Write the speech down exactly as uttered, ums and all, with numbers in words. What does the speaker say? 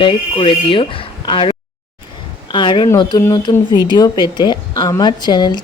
করে দিও। আর আরও নতুন নতুন ভিডিও পেতে আমার চ্যানেল।